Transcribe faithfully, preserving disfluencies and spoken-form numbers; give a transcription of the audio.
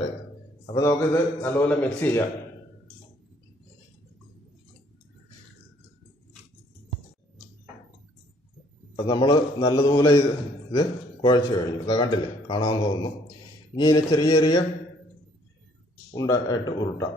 അപ്പോൾ നമുക്കിത് നല്ലപോലെ മിക്സ് ചെയ്യാം. അപ്പം നമ്മൾ നല്ലതുപോലെ ഇത് ഇത് കുഴച്ച് കഴിഞ്ഞു. ഇതാ കണ്ടില്ലേ, കാണാൻ തോന്നുന്നു. ഇനി ഇതിനെ ചെറിയ ചെറിയ ഉണ്ടായിട്ട് ഉരുട്ടാം.